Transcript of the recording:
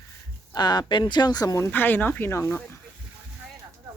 เป็นเชิงสมุนไพรเนาะพี่น้องเนาะ